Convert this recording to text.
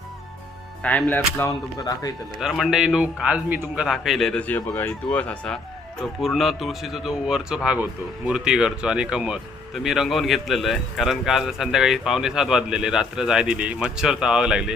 Time lapse लावून तुमका दाखयतलं. तर मंडळी न्हू, काल मी तुमका दाखयले तशी हे बघा, ही तुळस असा. तो पूर्ण तुळशीचो जो वरचो भाग होतो, मूर्ती घरचो आणि कमळ, तो मी रंगवून घेतलेलं आहे. कारण काल संध्याकाळी 6:45 वाजलेले, रात्र जाय दिली, मच्छर चावाक लागले.